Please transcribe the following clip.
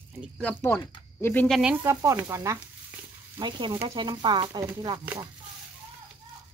อันนี้เกลือป่นยายพินจะเน้นเกลือป่นก่อนนะ ไม่เค็มก็ใช้น้ำปลาเติมที่หลังจ้ะ